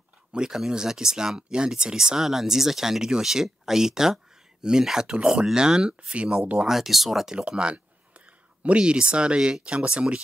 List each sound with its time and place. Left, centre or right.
0.3 s speech: centre
6.6 s speech: centre
7.3 s a sound: right
8.6 s speech: right